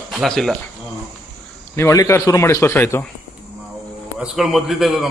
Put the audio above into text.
Loss ಇಲ್ಲ. ನೀವು ಹಳ್ಳಿಕಾರ್ ಶುರು ಮಾಡಿ ಎಷ್ಟು ವರ್ಷ ಆಯಿತು? ನಾವು ಹಸುಗಳು ಮೊದಲಿದ್ದಾಗ.